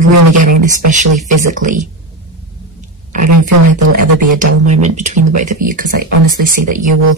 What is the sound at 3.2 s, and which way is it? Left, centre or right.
Speech, right.